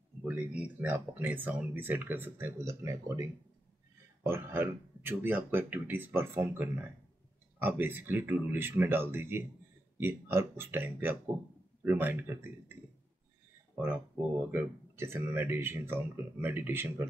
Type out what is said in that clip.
बोलेगी। इसमें आप अपने साउंड भी सेट कर सकते हैं खुद अपने अकॉर्डिंग। और हर जो भी आपको एक्टिविटीज़ परफॉर्म करना है आप basically to do list में डाल दीजिए, ये हर उस टाइम पे आपको रिमाइंड करती रहती है। और आपको अगर जैसे मैं मेडिटेशन कर।